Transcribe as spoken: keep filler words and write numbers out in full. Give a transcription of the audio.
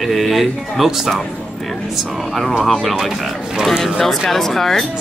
A milk stout beer, so I don't know how I'm gonna like that. But, and Bill's got his card.